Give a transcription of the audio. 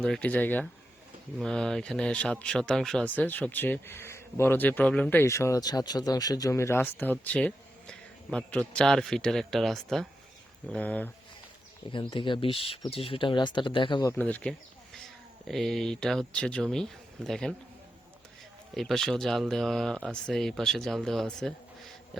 একটি জায়গা। এখানে 7 শতাংশ আছে। সবচেয়ে বড় যে প্রবলেমটা, এই 7 শতাংশের জমির রাস্তা হচ্ছে মাত্র 4 ফিটের একটা রাস্তা। এখান থেকে 20-25 ফিট আমি রাস্তাটা দেখাবো আপনাদেরকে। এইটা হচ্ছে জমি, দেখেন এই পাশেও জাল দেওয়া আছে, এই পাশে জাল দেওয়া আছে।